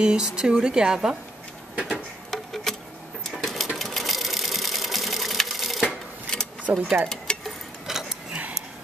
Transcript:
These two together. So we got.